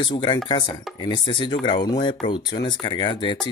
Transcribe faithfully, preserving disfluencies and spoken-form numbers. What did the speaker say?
Su gran casa. En este sello grabó nueve producciones cargadas de éxito.